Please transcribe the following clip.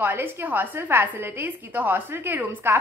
College के hostel facilities की, तो हॉस्टल के रूम्स।